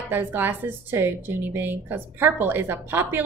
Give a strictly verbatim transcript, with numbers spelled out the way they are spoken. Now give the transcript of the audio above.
Those glasses too, Jeannie Bean, because purple is a popular